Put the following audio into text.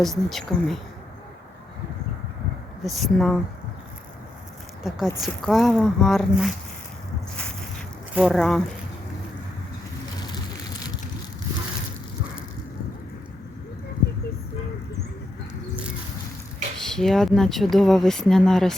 Позначками. Весна. Така цікава, гарна пора. Ще одна чудова весняна.